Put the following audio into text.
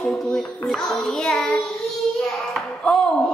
Yeah. Oh.